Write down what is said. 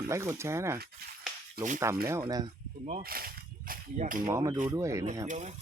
ไลค์กดแชร์นะ ลงต่ำแล้วนะ คุณหมอ คุณหมอมาดูด้วยนะครับ เดียวไหม